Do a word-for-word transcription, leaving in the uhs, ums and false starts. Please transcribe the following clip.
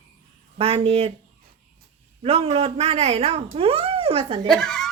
บ้านนี้ ลงรถมาได้แล้วหืมว่าสันเด้